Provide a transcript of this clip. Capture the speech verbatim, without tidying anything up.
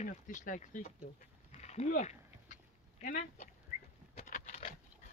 Auf dich gleich kriegt, du. Hier. Geh mal.